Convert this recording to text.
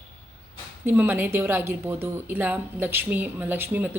ನಿಮ್ಮ ಮನೆ ದೇವರಾಗಿರ್ಬೋದು, ಇಲ್ಲ ಲಕ್ಷ್ಮಿ ಮತ್ತು.